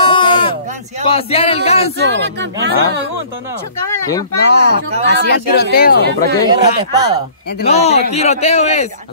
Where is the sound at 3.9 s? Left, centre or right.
Centre.